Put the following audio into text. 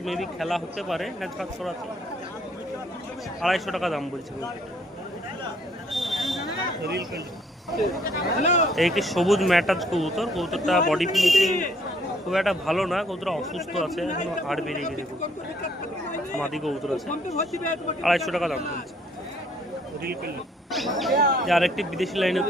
Maybe খেলা হতে পারে, ন্যাচ ফাচ করা আছে। 250 টাকা দাম বলছে কবুতরটা। এই একটি সবুজ ম্যাটাজ কবুতর। কবুতরটা বডি ফিনিশিং খুব একটা ভালো না, কবুতরটা অসুস্থ আছে, এখনো হাড় বেরিয়ে গেছে কবুতরটা। মাদি কবুতর আছে, 250 টাকা দাম বলছে। রিল পেল। আরেকটি বিদেশি লাইনের।